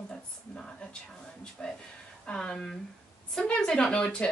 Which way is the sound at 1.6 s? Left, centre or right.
Centre.